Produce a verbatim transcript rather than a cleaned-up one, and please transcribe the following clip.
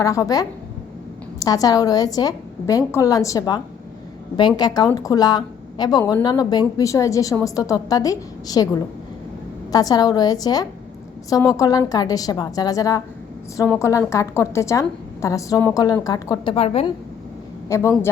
হবে। তাছাড়াও রয়েছে ব্যাংক কল্যাণ সেবা, ব্যাংক অ্যাকাউন্ট খোলা এবং অন্যান্য ব্যাংক বিষয়ে যে সমস্ত তথ্যাদি সেগুলো। তাছাড়াও রয়েছে শ্রমকল্যাণ কার্ডের সেবা। যারা যারা শ্রমকল্যাণ কার্ড করতে চান, তারা শ্রমকল্যাণ কার্ড করতে পারবেন এবং।